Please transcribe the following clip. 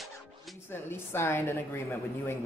Recently signed an agreement with New England.